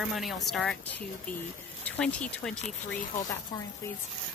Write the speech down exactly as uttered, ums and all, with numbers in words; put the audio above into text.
Ceremonial start to the twenty twenty-three, hold that for me please,